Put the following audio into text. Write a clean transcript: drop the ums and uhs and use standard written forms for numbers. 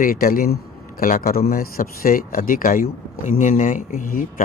Italian कलाकारों में सबसे अधिक आयु इन्होंने ही।